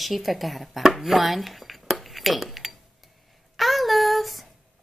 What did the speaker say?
She forgot about one thing. Olives.